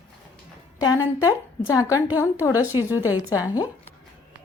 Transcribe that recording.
त्यानंतर झाकण ठेवून थोडं शिजू द्यायचं आहे.